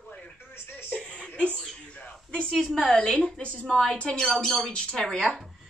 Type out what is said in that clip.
This is Merlin. This is my 10-year-old Norwich Terrier.